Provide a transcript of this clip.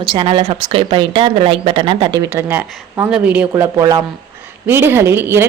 சேனலை சப்ஸ்கிரைப் பண்ணிவிட்டு அந்த லைக் பட்டனை தட்டி விட்டுருங்க. வாங்க வீடியோக்குள்ளே போகலாம். வீடுகளில்